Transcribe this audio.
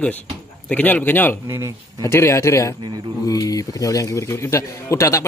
Gus. Begenyol, begenyol. Ini nih. Hadir ya, hadir ya. Ini dulu. Wih, begenyol yang kiwir-kiwir. Udah tak.